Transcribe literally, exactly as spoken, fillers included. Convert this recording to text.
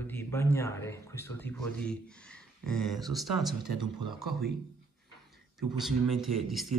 Di bagnare questo tipo di eh, sostanza mettendo un po' d'acqua qui, più possibilmente distillata.